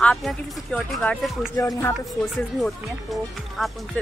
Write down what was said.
आप यहाँ किसी सिक्योरिटी गार्ड से पूछ लें और यहाँ पे फोर्सेस भी होती हैं तो आप उनसे।